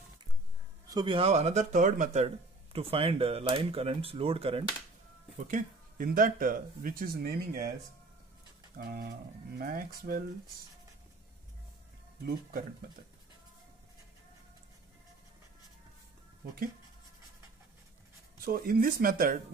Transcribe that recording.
So we have another third method to find line currents, load currents. Okay, in that which is naming as Maxwell's loop current method. Okay, so in this method